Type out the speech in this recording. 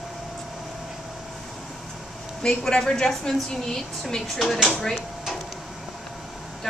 Make whatever adjustments you need to make sure that it's right.